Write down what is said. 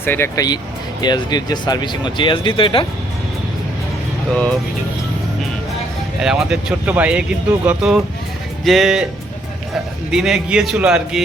সাইডে একটা এসডির যে সার্ভিসিং হচ্ছে, এসডি তো এটা তো। আমাদের ছোট্ট ভাই, এ কিন্তু গত যে দিনে গিয়েছিল আর কি।